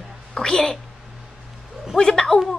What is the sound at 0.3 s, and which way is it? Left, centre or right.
Speech, left.